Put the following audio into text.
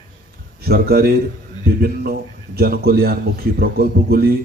সরকারের বিভিন্ন জনকল্যাণমুখী প্রকল্পগুলি।